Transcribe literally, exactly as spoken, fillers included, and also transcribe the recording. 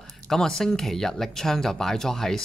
咁啊，星期日曆窗就擺咗喺。